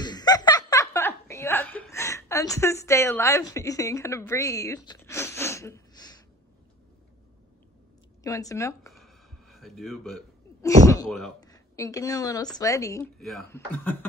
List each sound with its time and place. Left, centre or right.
0.0 s chuckle: centre
8.2 s a sound: centre
11.4 s speech: centre